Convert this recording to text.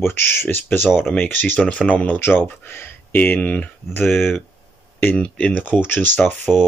Which is bizarre to me because he's done a phenomenal job in the coaching staff for